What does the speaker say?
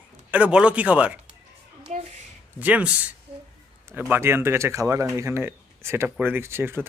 এটা বলো কি খাবার? জেমস বাটি আনতে গেছে খাবার, আমি এখানে সেট আপ করে দিচ্ছি একটু।